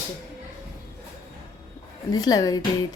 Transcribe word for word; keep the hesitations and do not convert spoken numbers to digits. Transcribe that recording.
दिसला का इथे? इथे.